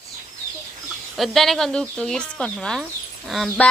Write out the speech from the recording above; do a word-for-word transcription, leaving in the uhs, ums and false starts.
వద్దనే కొంత ఊపుతూ ఈడ్చుకుంటున్నావా? బాయ్.